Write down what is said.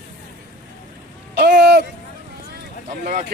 Up. दम लगा के।